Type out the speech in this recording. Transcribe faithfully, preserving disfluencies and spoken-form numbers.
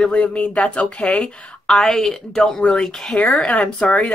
Of me, that's okay. I don't really care, and I'm sorry.